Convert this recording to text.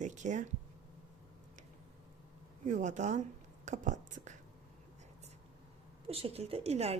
Yuvadan kapattık. Evet. Bu şekilde ilerliyoruz.